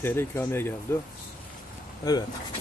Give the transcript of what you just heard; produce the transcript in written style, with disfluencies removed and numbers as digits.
TL ikramiye geldi. Evet.